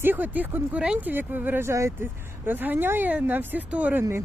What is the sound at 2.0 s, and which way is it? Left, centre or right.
Speech, right.